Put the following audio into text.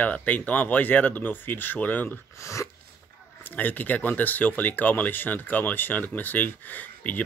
Até então a voz era do meu filho chorando. Aí o que que aconteceu? Eu falei: calma, Alexandre, calma, Alexandre. Comecei a pedir.